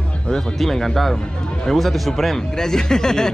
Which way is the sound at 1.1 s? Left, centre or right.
Left.